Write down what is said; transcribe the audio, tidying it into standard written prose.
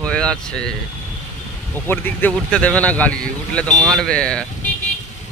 হয়ে আছে। ওপর দিক দিয়ে উঠতে দেবে না গাড়ি, উঠলে তো মারবে।